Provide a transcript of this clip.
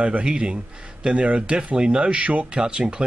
Overheating, then there are definitely no shortcuts in cleaning.